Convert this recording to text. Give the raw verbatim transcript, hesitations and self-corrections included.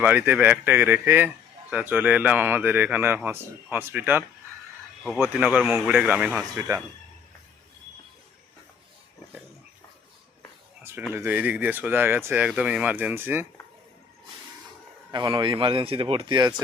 বাড়িতে bag tag রেখে তা চলে এলাম আমাদের এখানে হসপিটাল, ভূপতিনগর মুখবুড়ে গ্রামীণ হসপিটাল। হসপিটালে তো এদিক দিয়ে সোজা গেছে একদম ইমার্জেন্সি। এখন ওই ইমার্জেন্সিতে ভর্তি আছে।